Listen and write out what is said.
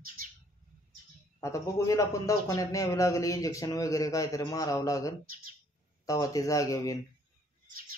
आता बघू, हिला पण दवाखान्यात न्यावे लागेल, इंजेक्शन वगैरे काहीतरी मारावं लागेल, तवा ते जागे होईन.